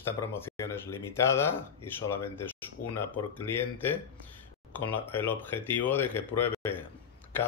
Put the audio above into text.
Esta promoción es limitada y solamente es una por cliente, con el objetivo de que pruebe cada